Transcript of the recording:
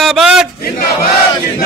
जिंदाबाद।